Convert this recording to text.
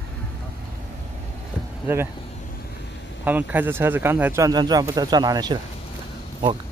这边，他们开着车子，刚才转转转，不知道转哪里去了。我。